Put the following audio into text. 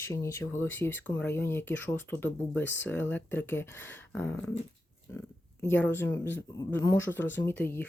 Чи в Голосіївському районі, які шосту добу без електрики. Я можу зрозуміти їх.